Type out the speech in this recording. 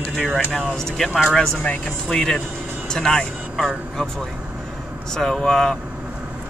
To do right now is to get my resume completed tonight, or hopefully. So.